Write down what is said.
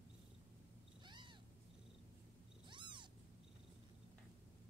(no speech)